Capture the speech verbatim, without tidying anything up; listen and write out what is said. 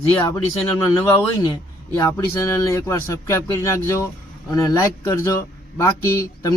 જે આપણી ચેનલમાં નવા હોય ને એ આપણી ચેનલને એકવાર સબસ્ક્રાઈબ કરી નાખજો અને લાઈક કરજો. બાકી તમને.